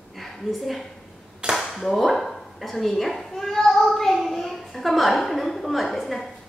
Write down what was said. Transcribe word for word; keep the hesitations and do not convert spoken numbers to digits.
Nào, nhìn xem nào. Một, nào cho nhìn nhá. Open it. À, con mở đi, con đứng, con mở để xem nào.